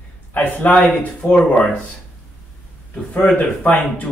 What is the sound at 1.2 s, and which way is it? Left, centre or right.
Speech, left.